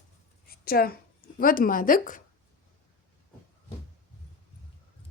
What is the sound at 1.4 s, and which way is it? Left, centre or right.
Speech, left.